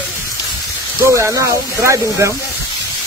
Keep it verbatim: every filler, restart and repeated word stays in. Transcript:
So we are now driving them.